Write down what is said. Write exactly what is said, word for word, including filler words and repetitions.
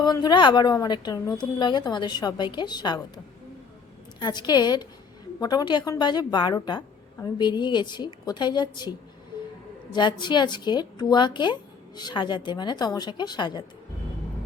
বন্ধুরা, আবারও আমার একটা নতুন ব্লগে তোমাদের সবাইকে স্বাগত। আজকের মোটামুটি এখন বাজে বারোটা, আমি বেরিয়ে গেছি। কোথায় যাচ্ছি? যাচ্ছি আজকে টুয়াকে সাজাতে, মানে তমসাকে সাজাতে।